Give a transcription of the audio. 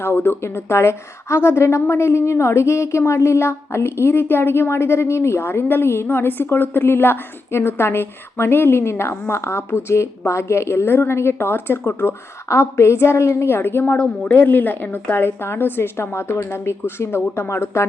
ಹೌದು ಎನ್ನುತ್ತಾಳೆ. ಹಾಗಾದರೆ ನಮ್ಮ ಮನೆಯಲ್ಲಿ ನೀನು ಅಡುಗೆ ಏಕೆ ಮಾಡಲಿಲ್ಲ? ಅಲ್ಲಿ ಈ ರೀತಿ ಅಡುಗೆ ಮಾಡಿದರೆ ನೀನು ಯಾರಿಂದಲೂ ಏನೂ ಅನಿಸಿಕೊಳ್ಳುತ್ತಿರಲಿಲ್ಲ ಎನ್ನುತ್ತಾನೆ. ಮನೆಯಲ್ಲಿ ನಿನ್ನ ಅಮ್ಮ, ಆ ಪೂಜೆ, ಭಾಗ್ಯ ಎಲ್ಲರೂ ನನಗೆ ಟಾರ್ಚರ್ ಕೊಟ್ಟರು. ಆ ಬೇಜಾರಲ್ಲಿ ನನಗೆ ಅಡುಗೆ ಮಾಡೋ ಮೂಡೇ ಇರಲಿಲ್ಲ ಎನ್ನುತ್ತಾಳೆ. ತಾಂಡವ ಶ್ರೇಷ್ಠ ಮಾತುಗಳು ನಂಬಿ ಖುಷಿಯಿಂದ ಊಟ ಮಾಡುತ್ತಾನೆ.